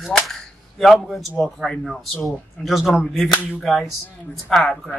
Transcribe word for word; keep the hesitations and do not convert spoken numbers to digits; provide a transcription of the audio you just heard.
Work. Yeah, I'm going to work right now, so I'm just gonna be leaving you guys with her because I.